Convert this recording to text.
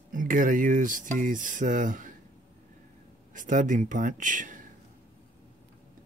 I'm gonna use this studding punch.